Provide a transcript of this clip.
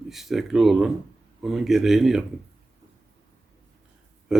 İstekli olun, bunun gereğini yapın.